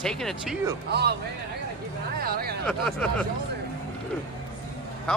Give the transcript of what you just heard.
Taking it to you. Oh man, I gotta keep an eye out. I gotta watch my shoulder. How